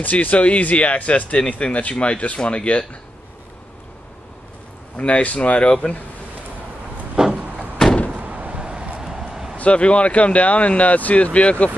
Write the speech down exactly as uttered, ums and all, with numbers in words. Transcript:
See, so easy access to anything that you might just want to get. Nice and wide open. So if you want to come down and uh, see this vehicle for